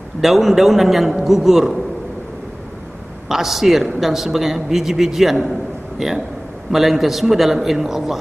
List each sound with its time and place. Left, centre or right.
0.2 s a man's voice: centre
3.3 s a man's voice: centre